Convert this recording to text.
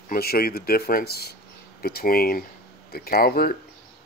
I'm going to show you the difference between the Calvert